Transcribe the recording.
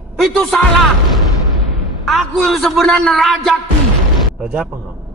Itu salah. Aku yang sebenarnya rajaku. Raja apa kau?